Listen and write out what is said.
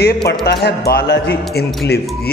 ये पड़ता है बालाजी इनक्लेव।